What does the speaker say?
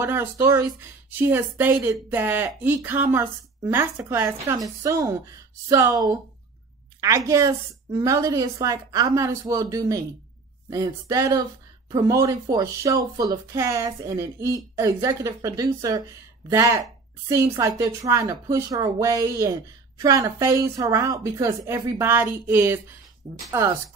One of her stories, she has stated that e-commerce masterclass coming soon. So I guess Melody is like, I might as well do me. Instead of promoting for a show full of cast and an executive producer that seems like they're trying to push her away and trying to phase her out because everybody is